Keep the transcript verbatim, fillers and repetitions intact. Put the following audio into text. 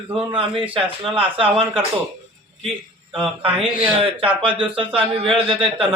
इथून आम्ही शासनाला असं आवाहन करतो की अ, काही अ, चार पाच दिवसाचा आम्ही वेळ देत आहेत त्यांना.